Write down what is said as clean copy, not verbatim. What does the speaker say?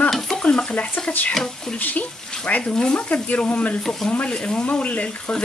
فوق المقله حتى كتشحروا كلشي، وعاد هما كديروهم من الفوق، هما والكروفيت.